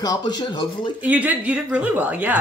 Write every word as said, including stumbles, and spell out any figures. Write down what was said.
Accomplish it, hopefully. You did. You did really well. Yeah.